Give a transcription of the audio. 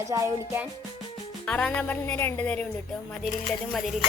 ചായ കുടിക്കാൻ. ആറാം നമ്പറിന് രണ്ട് തരം ഉണ്ട് കേട്ടോ, മധുരില്ലതും മധുരില്ല.